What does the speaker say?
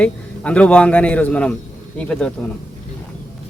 అందులో భాగంగానే ఈరోజు మనం ఈ పెద్దలతో ఉన్నాం.